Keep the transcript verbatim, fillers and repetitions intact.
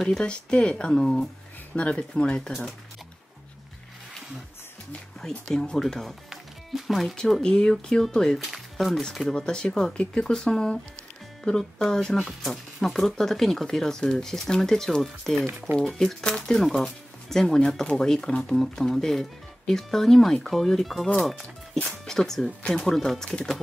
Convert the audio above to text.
取り出して、あの、並べてもらえたら。はい、ペンホルダー。まあ一応家置き用とは言ったんですけど、私が結局そのプロッターじゃなかった、まあプロッターだけに限らずシステム手帳ってこうリフターっていうのが前後にあった方がいいかなと思ったので、リフターにまい買うよりかはひとつペンホルダーつけてた方